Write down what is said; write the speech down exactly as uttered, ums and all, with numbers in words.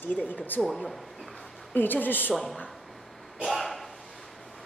涤的一个作用。雨就是水嘛。